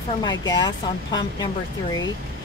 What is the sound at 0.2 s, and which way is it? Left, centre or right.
Speech, centre.